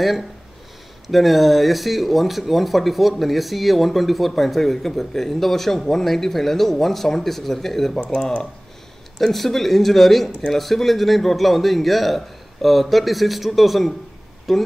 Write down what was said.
Then SC 144, then SCA 124.5 வரைக்கும் போயிருக்கு. இந்த வருஷம் 195லேருந்து 176 வரைக்கும் எதிர்பார்க்கலாம். தென் சிவில் இன்ஜினியரிங், ஓகேங்களா? சிவில் இன்ஜினியரிங் டோட்டலாக வந்து இங்கே 36 2000.